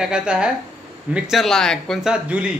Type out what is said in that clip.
क्या कहता है, मिक्सचर लाए हैं, कौन सा, जूली।